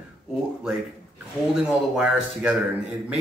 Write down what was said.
Like holding all the wires together, and it